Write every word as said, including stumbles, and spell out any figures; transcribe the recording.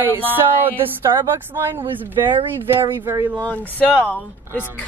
So the Starbucks line was very, very, very long. So there's um,